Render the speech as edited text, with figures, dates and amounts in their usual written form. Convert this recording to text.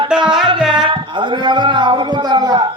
அதனாலதான் நான் அவருக்கும் தரல.